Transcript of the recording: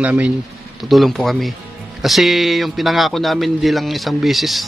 Namin, tutulong po kami. Kasi yung pinangako namin hindi lang isang beses.